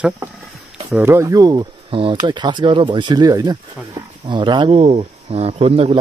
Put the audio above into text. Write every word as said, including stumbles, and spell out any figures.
र यो चाहिँ खास गरेर भैँसीले होइन राँगो खोज्नको।